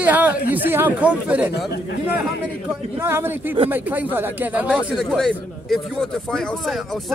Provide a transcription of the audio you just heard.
You see how confident. You know how many people make claims like that get their asses whooped? If you want to fight, I'll say.